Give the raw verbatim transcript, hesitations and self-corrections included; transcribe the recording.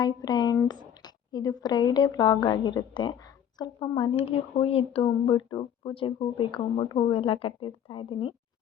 Hi friends, ಇದು Friday vlog ಆಗಿರುತ್ತೆ. ಸ್ವಲ್ಪ ಮನೇಲಿ ಹೂ ಇತ್ತು ಅಂದ್ಬಿಟ್ಟು ಪೂಜೆಗೆ ಹೂ ಬೇಕು ಅಂದ್ಬಿಟ್ಟು ಹೂವೆಲ್ಲ ಕಟ್ಟಿಡ್ತಾ ಇದ್ದೀನಿ.